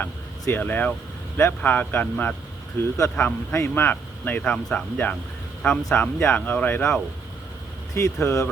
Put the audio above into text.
เสียแล้ว และพากันมาถือกระทำให้มากในธรรมสามอย่างธรรมสามอย่างอะไรเล่า ที่เธอ